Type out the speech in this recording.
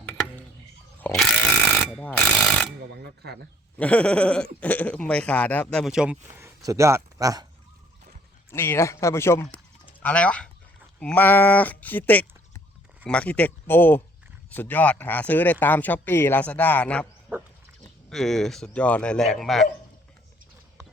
ของใช้ได้ ระวังน็อตขาดนะ ไม่ขาดนะครับท่านผู้ชมสุดยอดอ่ะ นี่นะท่านผู้ชม อะไรวะ มาคิเต็ก มาคิเต็กโปร สุดยอดหาซื้อได้ตาม Shopee Lazada นะครับ เออสุดยอดเลยแรงมาก